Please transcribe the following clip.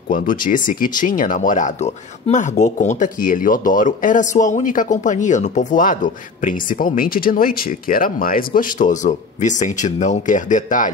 Quando disse que tinha namorado. Margot conta que Heliodoro era sua única companhia no povoado, principalmente de noite, que era mais gostoso. Vicente não quer detalhes.